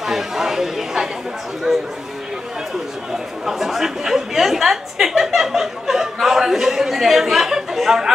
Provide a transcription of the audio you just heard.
Ja està. No, haurà de ser en directe.